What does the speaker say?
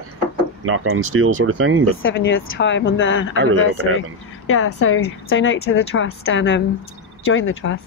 Knock on steel sort of thing. But 7 years' time on the anniversary. I really hope it happens. Yeah, so donate to the trust and join the trust.